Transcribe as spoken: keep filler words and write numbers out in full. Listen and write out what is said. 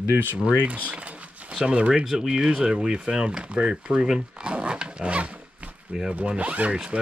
Do some rigs. Some of the rigs that we use that we found very proven. Uh, we have one that's very special.